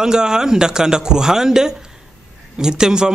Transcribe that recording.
Ahangaha ndakanda ku ruhande, mpite mvamo.